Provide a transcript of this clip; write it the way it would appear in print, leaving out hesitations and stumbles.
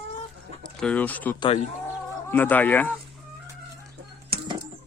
To już tutaj nadaję.